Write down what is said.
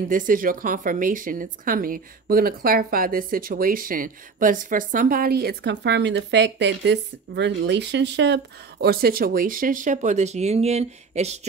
This is your confirmation. It's coming. We're going to clarify this situation. But for somebody, it's confirming the fact that this relationship or situationship or this union is